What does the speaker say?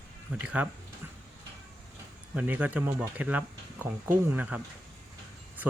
สวัสดีครับ วันนี้ก็จะมาบอกเคล็ดลับของกุ้งนะครับ